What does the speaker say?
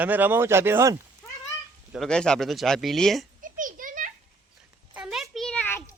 તમે રમો, હું ચા પી રહો ને. ચલો ગાઈસ, આપણે તો ચા પી લઈએ. તમે પી.